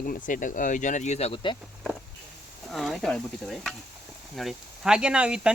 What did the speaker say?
Set ಜನರಿಗೆ use ಆಗುತ್ತೆ. ತಗೊಳ್ಳಿ, ಬುಟ್ಟಿ ತಗೊಳ್ಳಿ. ನೋಡಿ, ಹಾಗೆ ನಾವು ಈ.